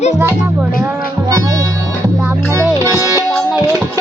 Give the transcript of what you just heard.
दाब ना रे, दाब ना रे.